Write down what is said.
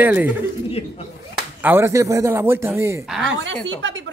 Ahora sí le puedes dar la vuelta, ve. Ahora sí, papi.